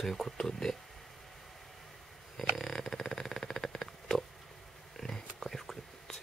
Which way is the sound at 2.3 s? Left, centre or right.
Centre.